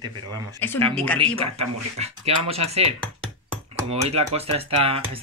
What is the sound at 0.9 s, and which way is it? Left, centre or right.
Speech, centre.